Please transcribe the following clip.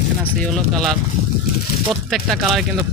এখানে আছে yellow colour. প্রত্যেকটা কালার কিন্তু।